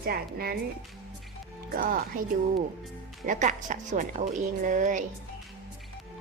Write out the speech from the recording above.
จากนั้น ก็ให้ดูแล้วกะสัดส่วนเอาเองเลย